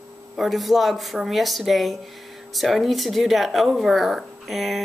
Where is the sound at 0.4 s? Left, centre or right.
Centre.